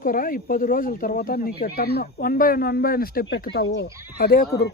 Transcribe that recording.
ఈ 10 రోజుల తర్వాత నీకు turn one by one, one by one step ఎక్కుతావు, అదే కుదురు.